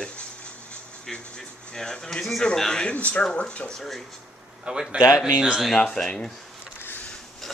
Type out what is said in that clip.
Yeah, I've been up since like 9. He didn't start work till 3. I got up at That means 9. nothing.